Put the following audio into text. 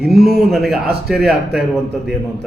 ಇನ್ನೂ ನನಗೆ ಆಶ್ಚರ್ಯ ಆಗ್ತಾ ಇರುವಂಥದ್ದು ಏನು ಅಂತ.